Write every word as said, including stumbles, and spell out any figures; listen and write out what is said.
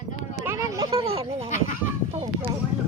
દાદા બેઠો છે.